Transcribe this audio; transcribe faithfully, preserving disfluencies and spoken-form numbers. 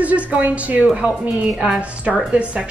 This is just going to help me uh, start this section.